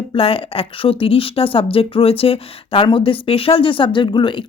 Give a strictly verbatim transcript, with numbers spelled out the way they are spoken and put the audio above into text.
প্রায় একশো তিরিশটা সাবজেক্ট রয়েছে। তার মধ্যে স্পেশাল যে সাবজেক্টগুলো।